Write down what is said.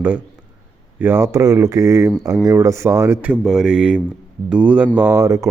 യാത്രകളിലൊക്കെയും അങ്ങയുടെ സാന്നിധ്യം പകരുകയും ദൂതന്മാരെ.